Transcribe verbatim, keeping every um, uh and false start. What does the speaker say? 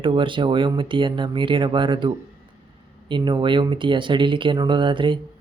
ವರ್ಷ ವಯೋಮಿತಿಯನ್ನು ಮೀರಿರಬಾರದು. ಇನ್ನು ವಯೋಮಿತಿಯ ಸಡಿಲಿಕೆ ನೋಡೋದಾದರೆ.